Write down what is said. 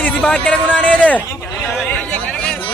25ක් කැරකුණා නේද?